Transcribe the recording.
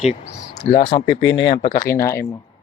Lasang pipino yan pagka kinain mo.